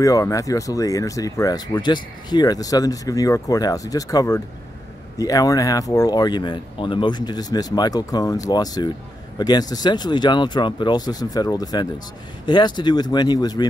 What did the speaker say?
We are Matthew Russell Lee, Inner City Press. We're just here at the Southern District of New York Courthouse. We just covered the hour and a half oral argument on the motion to dismiss Michael Cohen's lawsuit against essentially Donald Trump, but also some federal defendants. It has to do with when he was